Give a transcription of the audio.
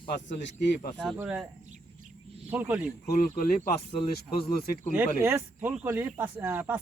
45 কি 45? তারপরে ফুলকলি। ফুলকলি 45, Fazlu seed company. S ফুলকলি 5।